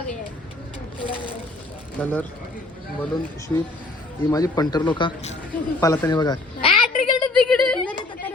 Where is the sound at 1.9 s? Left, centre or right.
Centre.